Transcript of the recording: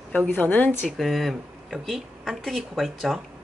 여기서는 지금 여기 안뜨기 코가 있죠.